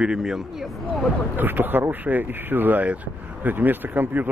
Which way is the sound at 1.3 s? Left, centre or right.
Right.